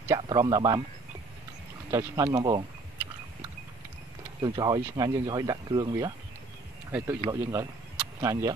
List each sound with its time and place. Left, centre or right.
0.1 s speech: centre
1.9 s speech: centre
4.4 s speech: centre